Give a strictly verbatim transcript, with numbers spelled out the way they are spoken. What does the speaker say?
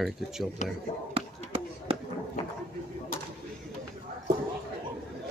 Very good job there.